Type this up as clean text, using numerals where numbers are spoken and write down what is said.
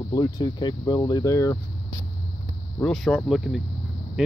Bluetooth capability there. Real sharp looking.